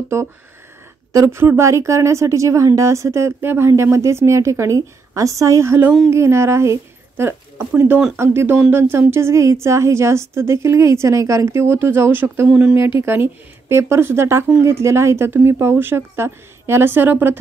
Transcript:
तर फ्रूट बारीक करण्यासाठी जे भांडं असतं तर त्या भांड्यामध्येच मी या ठिकाणी असाही हलवून घेणार आहे. तर आपण अगदी दोन दोन चमचेच घ्यायचं आहे, जास्त देखील घ्यायचं नाही, कारण ते ओतू जाऊ शकतं. म्हणून मी या ठिकाणी पेपरसुद्धा टाकून घेतलेला आहे. तर तुम्ही पाहू शकता याला सर्वप्रथम.